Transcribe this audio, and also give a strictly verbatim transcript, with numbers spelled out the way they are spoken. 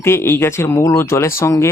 এই গাছের মূল ও জলের সঙ্গে।